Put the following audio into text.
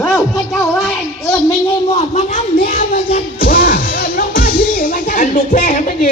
เขาเจ้าว่าเอิ้นไม่ไงหมอดมานำแนวว่าซั่น ว่า เอิ้นลงมาพี่ว่าซั่น อันลูกแพ้ให้มันย